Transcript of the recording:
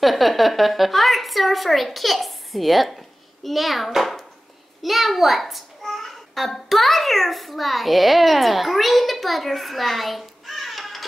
Hearts are for a kiss. Yep. Now what? A butterfly. Yeah. It's a green butterfly.